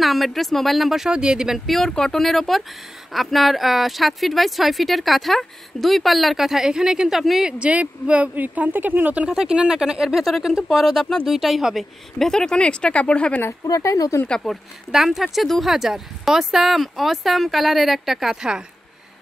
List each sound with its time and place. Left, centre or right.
0.0 s speech: centre
1.1 s speech: centre
1.7 s speech: centre
7.4 s speech: right
9.4 s speech: centre
12.3 s speech: centre
13.4 s speech: left
14.5 s speech: centre
14.9 s speech: centre